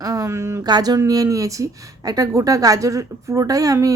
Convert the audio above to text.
গাজর নিয়ে নিয়েছি। একটা গোটা গাজর পুরোটাই আমি।